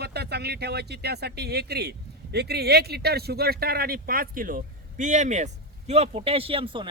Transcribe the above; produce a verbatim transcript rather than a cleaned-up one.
गुणवत्ता चांगली ठेवायची, त्यासाठी एकरी एकरी एक litre sugar star आणि पाच kilo P M S किंवा पोटॅशियम सोना.